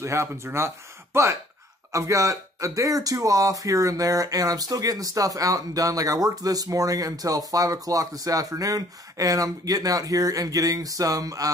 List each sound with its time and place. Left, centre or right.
0.0 s speech: right
1.9 s speech: right